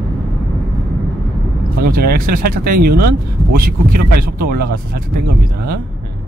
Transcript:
방금 제가 엑셀 살짝 뗀 이유는 59km까지 속도 올라가서 살짝 뗀 겁니다.